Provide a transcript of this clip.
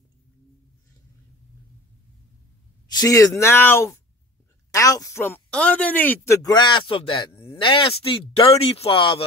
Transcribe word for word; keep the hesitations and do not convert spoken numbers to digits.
She is now out from underneath the grasp of that nasty, dirty father.